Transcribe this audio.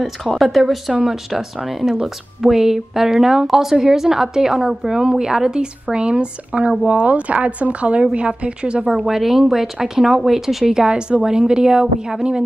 It's called, but there was so much dust on it and it looks way better now. Also, here's an update on our room. We added these frames on our walls to add some color. We have pictures of our wedding, which I cannot wait to show you guys the wedding video. We haven't even